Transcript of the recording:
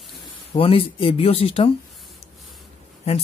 One is ABO system and